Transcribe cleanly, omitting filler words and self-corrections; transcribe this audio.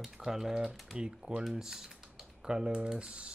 Color equals colors.